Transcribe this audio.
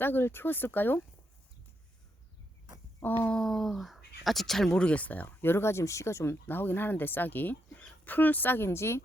싹을 틔웠을까요? 아직 잘 모르겠어요. 여러 가지 씨가 좀 나오긴 하는데 싹이 풀 싹인지.